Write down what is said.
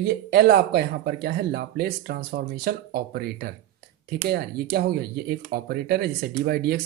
ये L आपका यहाँ पर क्या है, Laplace transformation operator, ठीक है यार। ये क्या हो गया, ये एक ऑपरेटर है जिसे d by d x।